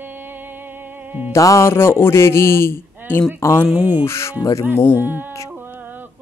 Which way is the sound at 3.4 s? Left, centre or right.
Left.